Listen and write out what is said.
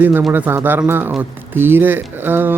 നമ്മുടെ സാധാരണ തീരെ.